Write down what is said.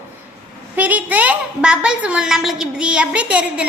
பிரித்து பபிள்ஸ் நம்மளுக்கு இப்படி எப்படி தெரியுது.